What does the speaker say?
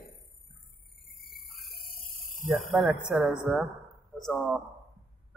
Ugye be lett szerezve ez a